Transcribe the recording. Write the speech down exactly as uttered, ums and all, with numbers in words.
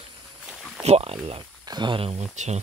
Pa' la cara, mucha.